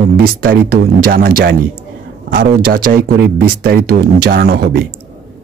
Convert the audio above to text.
বিস্তারিত জানা যায়নি। আরও যাচাই করে বিস্তারিত জানানো হবে।